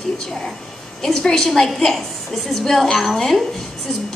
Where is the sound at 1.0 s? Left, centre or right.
Centre.